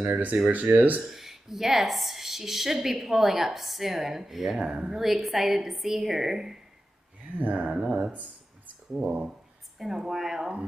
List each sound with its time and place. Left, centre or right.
0.1 s speech: right
1.0 s a woman's voice: centre
4.6 s speech: right
4.9 s a woman's voice: centre
7.7 s a woman's voice: centre